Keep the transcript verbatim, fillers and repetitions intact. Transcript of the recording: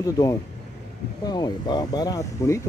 Do dono. Bom, é barato, bonito.